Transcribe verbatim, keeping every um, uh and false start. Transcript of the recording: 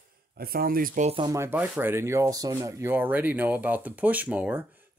I found these both on my bike ride, and you also know, you already know about the push mower.